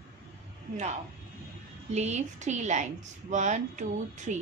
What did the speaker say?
Now leave 3 lines, 1, 2, 3.